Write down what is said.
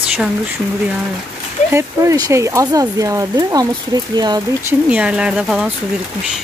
Şangır şungur yağıyor. Hep böyle şey az az yağdı ama sürekli yağdığı için yerlerde falan su birikmiş.